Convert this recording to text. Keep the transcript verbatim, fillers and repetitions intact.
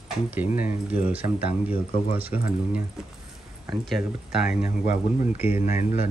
Tiến triển đang vừa xăm tặng vừa cover sửa hình luôn nha. Ảnh chơi cái bích tay nha, hôm qua quýnh bên kia, nay nó lên.